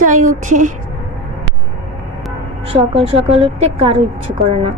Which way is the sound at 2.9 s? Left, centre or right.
Right.